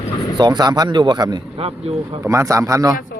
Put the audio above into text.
2-3 พันอยู่บ่ครับนี่ ครับอยู่ครับ ประมาณ3,000เนาะ